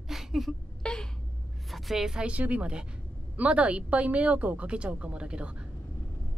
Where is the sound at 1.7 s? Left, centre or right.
Centre.